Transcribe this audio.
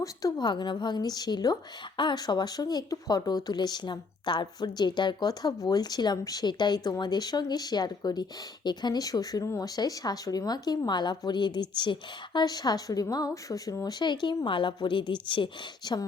সমস্ত ভাগনা ভাগ্নি ছিল আর সবার সঙ্গে একটু ফটোও তুলেছিলাম। তারপর যেটার কথা বলছিলাম সেটাই তোমাদের সঙ্গে শেয়ার করি। এখানে শ্বশুর মশাই শাশুড়ি মাকে মালা পরিয়ে দিচ্ছে আর শাশুড়ি মাও শ্বশুরমশাইকে মালা পরিয়ে দিচ্ছে।